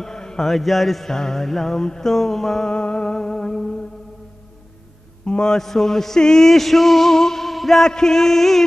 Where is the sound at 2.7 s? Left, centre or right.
Left.